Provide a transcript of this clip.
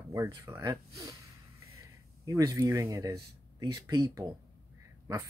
Words for that. He was viewing it as these people, my